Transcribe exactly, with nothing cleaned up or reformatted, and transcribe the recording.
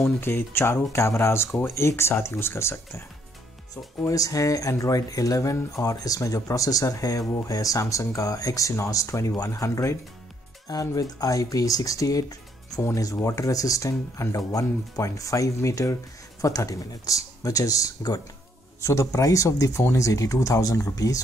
Phone के चारों cameras को एक साथ यूज़ कर सकते हैं। सो O S है एंड्रॉयड इलेवन और इसमें जो प्रोसेसर है वो है सैमसंग का Exynos twenty one hundred and with I P sixty eight phone is water resistant under one point five meter for thirty minutes, which is good. So the price of the phone is eighty-two thousand rupees.